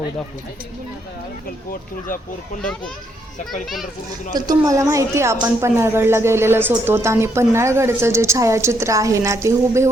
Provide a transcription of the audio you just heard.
अक्कलकोट, तुळजापूर, पंढरपूर. सकाळी पंढरपूरमधून. तर तुम्हाला माहिती आहे, आपण पन्हाळगडला गेलेलोच होतो आणि पन्हाळगडचं जे छायाचित्र आहे ना, ते हुबेहूब.